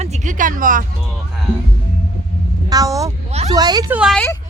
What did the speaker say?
มันสิคือกันบ่ บ่ค่ะ เอาสวยสวย